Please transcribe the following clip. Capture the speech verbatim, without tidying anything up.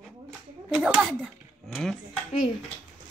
بيضة واحدة. أيوه.